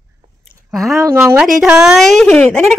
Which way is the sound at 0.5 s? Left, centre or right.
Centre.